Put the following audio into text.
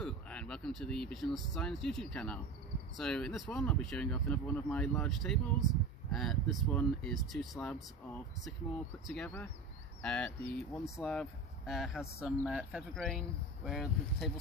Hello and welcome to the Visionless Designs YouTube channel. So in this one I'll be showing off another one of my large tables. This one is two slabs of sycamore put together. The one slab has some feather grain where the table